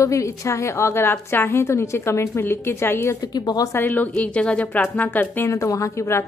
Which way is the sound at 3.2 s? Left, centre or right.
Left.